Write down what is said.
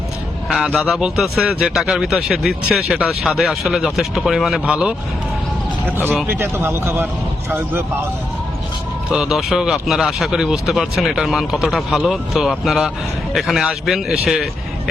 হ্যাঁ, দাদা বলতেছে যে টাকার ভিতর সে দিচ্ছে সেটা স্বাদে আসলে যথেষ্ট পরিমাণে ভালো। এত চিপ রেটে এত ভালো খাবার স্বাভাবিকভাবে পাওয়া যায় না। তো দর্শক, আপনারা আশা করি বুঝতে পারছেন এটার মান কতটা ভালো। তো আপনারা এখানে আসবেন, এসে।